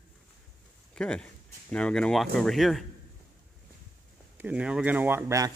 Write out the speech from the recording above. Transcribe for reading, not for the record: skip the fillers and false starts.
Good. Now we're going to walk over here. Good. Now we're going to walk back.